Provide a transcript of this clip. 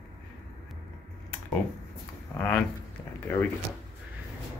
Oh, on. And there we go.